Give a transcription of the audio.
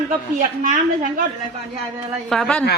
ก็เปียกน้ำเลยฉันก็ ฝาบ้าน